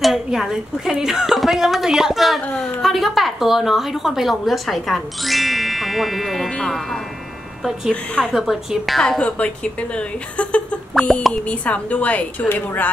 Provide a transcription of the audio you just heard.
แต่อย่าเลยพูดแค่นี้ ไม่งั้นมันจะเยอะเกินเท่านี้ก็ 8 ตัวเนาะให้ทุกคนไปลองเลือกใช้กัน ทั้งหมดนี้เลยนะคะ เปิดคลิปถ่ายเผื่อเปิดคลิป ถ่ายเผื่อเปิดคลิปไปเลย นี่มีซ้ำด้วยชูเอมูระ